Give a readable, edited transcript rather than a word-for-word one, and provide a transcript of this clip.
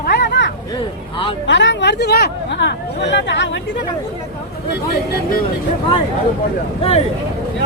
வராங்க, வருது வா. வண்டி தான்.